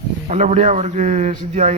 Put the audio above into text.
நல்லபடியாக அவருக்கு சித்தி ஆகி.